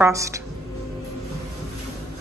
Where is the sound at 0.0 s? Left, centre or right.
Centre.